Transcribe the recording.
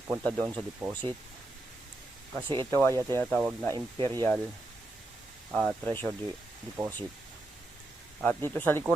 Punta doon sa deposit. Kasi ito ay tinatawag na Imperial Treasure Deposit. At dito sa likuran